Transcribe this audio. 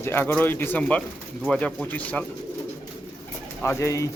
11ই December 2025 সাল। আজ এই